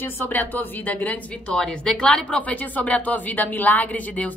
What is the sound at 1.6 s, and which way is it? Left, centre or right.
Speech, centre.